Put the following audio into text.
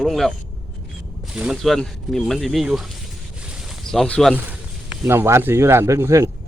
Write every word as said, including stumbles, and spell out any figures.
ลงแล้ว นี่มันส่วนมีมันสิมีอยู่ สองส่วน น้ำหวานสิอยู่ด้านเทิงเทิง